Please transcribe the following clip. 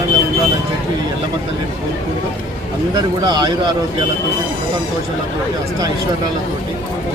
ఉండాలని చెప్పి ఎల్లమ్మ తల్లిని కోరుకుంటూ అందరూ కూడా ఆయుర ఆరోగ్యాలతోటి, సుఖ సంతోషాలతోటి, అష్ట ఐశ్వర్యాలతోటి.